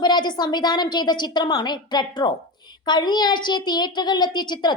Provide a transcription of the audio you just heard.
സുബ്ബരാജ് സംവിധാനം ചെയ്ത ചിത്രമാണ് റെട്രോ. കഴിഞ്ഞയാഴ്ച തിയേറ്ററുകളിലെത്തിയ ചിത്രത്തിൽ.